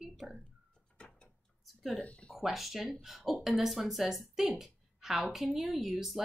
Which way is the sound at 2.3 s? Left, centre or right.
Centre.